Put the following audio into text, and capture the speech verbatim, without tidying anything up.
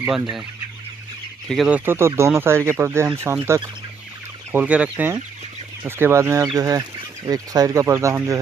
बंद है। ठीक है दोस्तों, तो दोनों साइड के पर्दे हम शाम तक खोल के रखते हैं। उसके बाद में अब जो है एक साइड का पर्दा हम जो है।